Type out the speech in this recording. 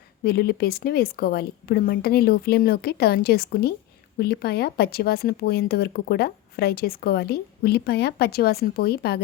వెల్లుల్లి పేస్ట్ని వేసుకోవాలి. ఇప్పుడు మంటని లో ఫ్లేమ్లోకి టర్న్ చేసుకుని ఉల్లిపాయ పచ్చివాసన పోయేంత వరకు కూడా ఫ్రై చేసుకోవాలి. ఉల్లిపాయ పచ్చివాసన పోయి బాగా